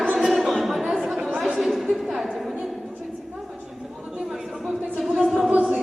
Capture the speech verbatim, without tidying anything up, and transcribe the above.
Мене звинувачують в диктаті. Мені дуже цікаво, чи Володимир зробив такі Це була висновок. пропозиція.